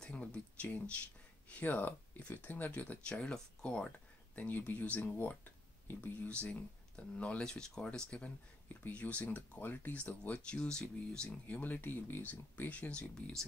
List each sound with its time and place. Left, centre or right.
0.0 s speech: centre
6.4 s speech: centre
8.8 s speech: left
13.4 s speech: centre